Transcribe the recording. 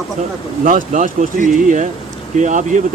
Last question यही है कि आप ये।